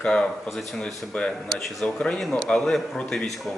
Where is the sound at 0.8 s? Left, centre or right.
Centre.